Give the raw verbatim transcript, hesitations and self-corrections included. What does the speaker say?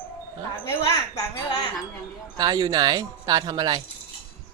ปากไม่ว่างปากไม่ว่าง หนังอย่างเดียว ตาอยู่ไหน ตาทำอะไร